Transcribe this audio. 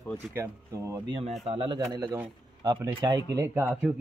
हो चुका है। तो अभी मैं ताला लगाने लगा हूँ अपने शाही किले का, क्योंकि।